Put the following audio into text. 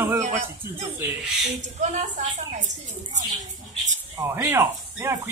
我是煮足济。有一罐仔衫送来试用看觅。哦，彼哦，你爱开。